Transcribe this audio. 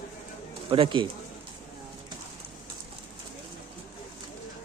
ওটা কে?